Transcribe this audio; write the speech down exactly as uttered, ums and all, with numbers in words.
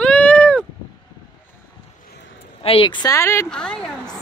Woo! Are you excited? I am.